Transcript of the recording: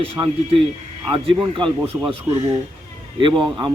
শান্তিতে আজীবনকাল বসবাস করব এবং।